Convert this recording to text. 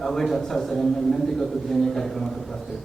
Abhay Taksal sir यांना विनंती करतो की त्यांनी या कार्यक्रमाचं प्रास्ताविक.